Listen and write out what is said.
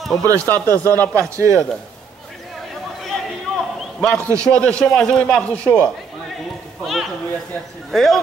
Vamos prestar atenção na partida. Marcos Uchoa deixou mais um, hein, Marcos Uchoa? Falou que eu não ia ser artilheiro. Eu?